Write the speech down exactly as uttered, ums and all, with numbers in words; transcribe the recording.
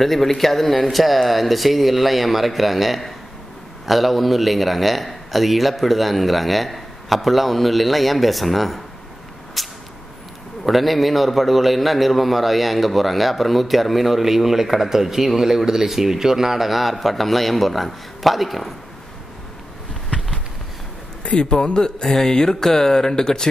பிரதிபலிக்காதுன்னு நினச்சா இந்த செய்திகள்லாம் ஏன் மறைக்கிறாங்க? அதெல்லாம் ஒன்றும் இல்லைங்கிறாங்க, அது இழப்பீடுதான்ங்கிறாங்க. அப்படிலாம் ஒன்றும் இல்லைன்னா ஏன் பேசணும்? உடனே மீனவர் படுகொலைன்னா நிருபமா ராவ் ஏன் அங்கே போகிறாங்க? அப்புறம் நூற்றி ஆறு மீனவர்களை இவங்களை கடத்த வச்சு இவங்களை விடுதலை செய்ய வச்சு ஒரு நாடகம் ஆர்ப்பாட்டம்லாம் ஏன் போடுறாங்க? பாதிக்கும். இப்போ வந்து இருக்க ரெண்டு கட்சி.